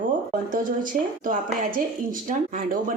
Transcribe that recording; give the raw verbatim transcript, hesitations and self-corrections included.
બનતો જ હોય છે. તો આપણે આજે ઇન્સ્ટન્ટ હાંડવો.